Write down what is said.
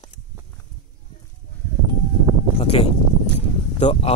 Okay, to.